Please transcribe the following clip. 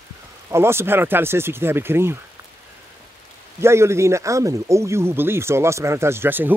Allah subhanahu wa ta'ala says fi Kitab al-Kareem, Ya ayyuhalladhina amanu, O you who believe. So Allah subhanahu wa ta'ala is addressing who?